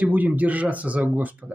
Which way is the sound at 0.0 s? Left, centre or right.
Right.